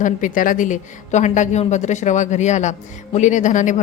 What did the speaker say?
धन पित्याला दिले. तो हंडा घेऊन भद्रश्रवा घरी आला. मुलीने धनाने.